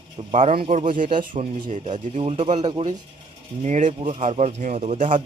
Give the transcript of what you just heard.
তো বারণ করবো যেটা শুনবি সেইটা, যদি উল্টো পাল্টা করিস মেরে পুরো হাড় ফাড় ভেঙে দেবো। দে হাত।